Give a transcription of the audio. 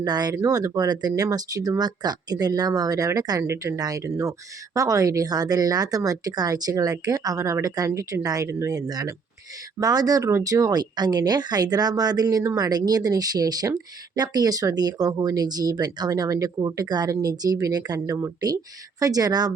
ഉണ്ടായിരുന്നു. അതുപോലെ തന്നെ മസ്ജിദ് മക്ക, ഇതെല്ലാം അവരവിടെ കണ്ടിട്ടുണ്ടായിരുന്നു. വഗൈരിഹ, അതല്ലാത്ത മറ്റ് കാഴ്ചകളൊക്കെ അവർ അവിടെ കണ്ടിട്ടുണ്ടായിരുന്നു എന്നാണ്. ബാദർ റുജോയ്, അങ്ങനെ ഹൈദരാബാദിൽ നിന്നും മടങ്ങിയതിന് ശേഷം ലക്കിയ സ്വദീഖഹു നജീബൻ, അവൻ അവന്റെ കൂട്ടുകാരൻ നജീബിനെ കണ്ടുമുട്ടി. ഫജറ.